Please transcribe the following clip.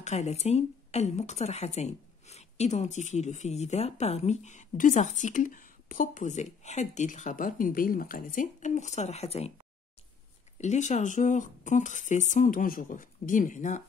المقالتين المقترحتين. Identifier le fait divers parmi deux articles proposés. حدد الخبر من بين المقالتين المقترحتين. Les chargeurs contrefaits sont dangereux. بمعنى.